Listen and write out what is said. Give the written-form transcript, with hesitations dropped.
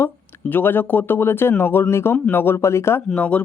যোগাযোগ করতে বলেছে নগর নিগম, নগরপালিকা, নগর।